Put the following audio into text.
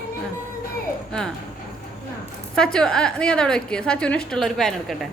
ആ സച്ചു, നീ അതവിടെ വെക്ക്. സച്ചുവിന് ഇഷ്ടമുള്ള ഒരു പേന എടുക്കട്ടെ.